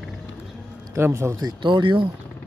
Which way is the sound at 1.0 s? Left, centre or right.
Right.